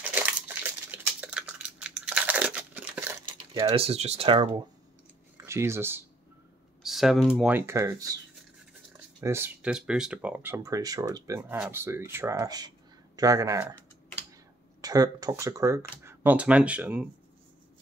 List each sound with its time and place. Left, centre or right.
0.1 s a sound: centre
3.3 s speech: right
9.2 s speech: centre
14.8 s speech: centre